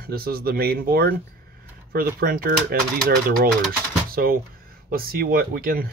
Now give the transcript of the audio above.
This is the main board for the printer, and these are the rollers. So let's see what we can